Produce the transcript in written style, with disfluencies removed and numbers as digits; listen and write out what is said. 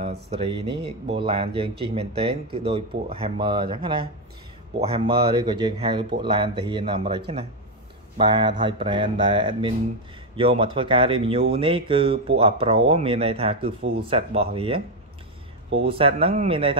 ស៊េរីនេះបូឡានយើងជិះមែនទែនគឺដូចពួក Hummer អញ្ចឹងណាពួក Hummer ឬក៏យើងហៅពួកឡានទាហានអាមេរិកណាបាទហើយ brand ដែល admin យកមកធ្វើការ review នេះគឺពួក Pro មានន័យថាគឺ full set របស់វា full set ហ្នឹងមានន័យថា។